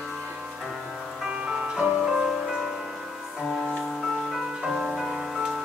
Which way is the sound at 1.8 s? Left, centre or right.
Centre.